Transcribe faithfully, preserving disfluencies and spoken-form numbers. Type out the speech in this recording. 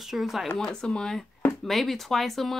Like once a month, maybe twice a month.